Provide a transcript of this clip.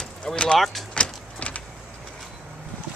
Are we locked?